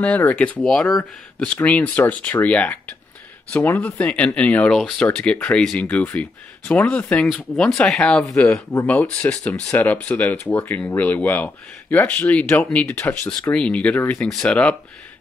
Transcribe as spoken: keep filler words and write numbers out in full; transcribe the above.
It or it gets water, the screen starts to react. So one of the things, and, and you know, it'll start to get crazy and goofy. So one of the things, once I have the remote system set up so that it's working really well, you actually don't need to touch the screen. You get everything set up.